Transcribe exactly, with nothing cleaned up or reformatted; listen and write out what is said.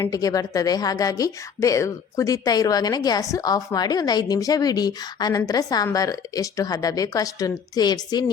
ಗಂಟಿಗೆ ಬರ್ತದೆ. ಹಾಗಾಗಿ ಬೆ ಕುದೀತಾ ಇರುವಾಗನೇ ಗ್ಯಾಸ್ ಆಫ್ ಮಾಡಿ ಒಂದು ಐದು ನಿಮಿಷ ಬಿಡಿ. ಆನಂತರ ಸಾಂಬಾರು ಎಷ್ಟು ಹದ ಬೇಕು ಅಷ್ಟು ಸೇರಿಸಿ.